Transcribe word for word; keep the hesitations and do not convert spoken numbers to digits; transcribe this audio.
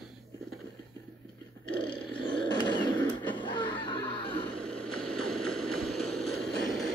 (no speech)